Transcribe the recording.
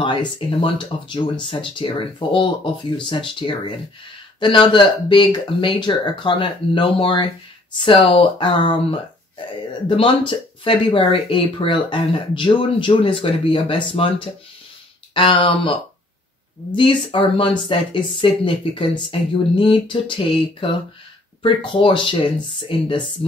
In the month of June, Sagittarian, for all of you Sagittarian. Another big major arcana, no more. So the month February, April, and June. June is going to be your best month. These are months that is significant and you need to take precautions in this.